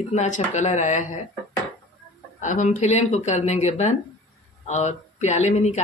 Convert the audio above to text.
इतना अच्छा कलर आया है। अब हम फ्लेम को कर देंगे बंद और प्याले में निकाल।